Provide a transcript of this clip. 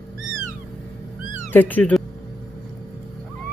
대추도.